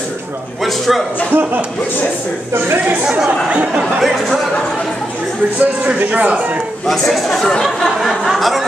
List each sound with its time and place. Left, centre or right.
0.7 s speech: centre
1.3 s speech: right
2.8 s speech: right
4.0 s speech: centre
5.6 s speech: right
6.9 s speech: centre